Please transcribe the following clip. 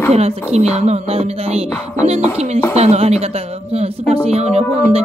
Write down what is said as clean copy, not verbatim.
照らす君の涙に胸の君にしたのありがた少し夜本で。